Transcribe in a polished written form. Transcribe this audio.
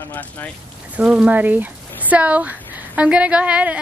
Last night. It's a little muddy. So I'm gonna go ahead and